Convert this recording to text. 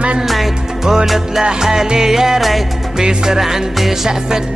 تمنيت قلت لحالي يا ريت بيصير عندي شقفة.